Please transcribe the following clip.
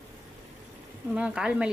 அம்மா கால் மேலே.